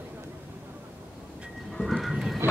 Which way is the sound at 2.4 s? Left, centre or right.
Right.